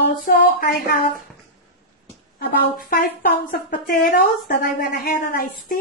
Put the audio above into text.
Also, I have about 5 pounds of potatoes that I went ahead and I steamed.